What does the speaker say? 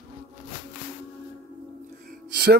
7.